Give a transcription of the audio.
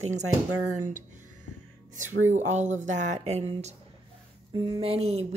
Things I learned through all of that, and many